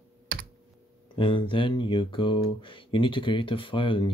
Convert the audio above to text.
And then you need to create a file in